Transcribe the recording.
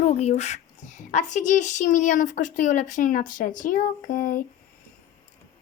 Drugi już. A 30 milionów kosztuje ulepszenie na trzeci. Okej.